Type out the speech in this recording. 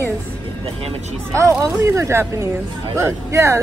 The ham and cheese sandwich. Oh, all of these are Japanese. Look, yeah.